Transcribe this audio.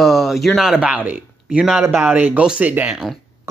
You're not about it. You're not about it. Go sit down.